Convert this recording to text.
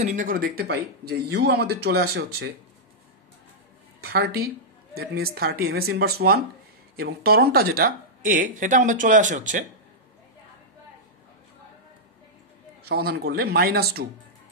নির্ণয় করে দেখতে পাই যে ইউ আমাদের চলে আসে হচ্ছে 30, that means 30 ms inverse 1, এবং ত্বরণটা যেটা এ সেটা আমাদের চলে আসে হচ্ছে সমাধান করলে -2।